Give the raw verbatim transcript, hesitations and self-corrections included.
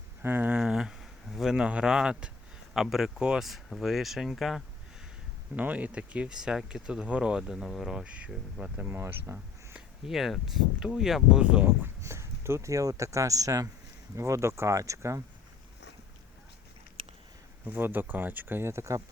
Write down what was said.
Е, виноград, абрикос, вишенька. Ну і такі всякі тут городину вирощувати можна. Є туя, бузок. Тут є отака ще водокачка. Водокачка є така.